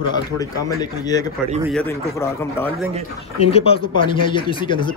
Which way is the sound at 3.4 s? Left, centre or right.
Centre.